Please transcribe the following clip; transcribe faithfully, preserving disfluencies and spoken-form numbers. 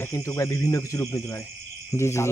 কিন্তু ভাই বিভিন্ন কিছু রূপ নিতে পারে। জি জি।